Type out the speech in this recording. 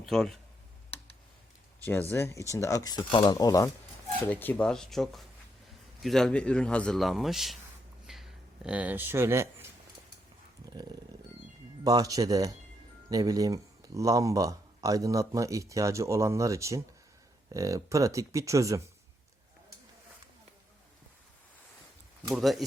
Kontrol cihazı, içinde aküsü falan olan şöyle kibar, çok güzel bir ürün hazırlanmış. Şöyle bahçede ne bileyim lamba aydınlatma ihtiyacı olanlar için pratik bir çözüm. Burada.